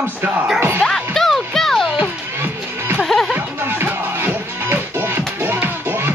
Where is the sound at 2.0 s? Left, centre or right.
Right.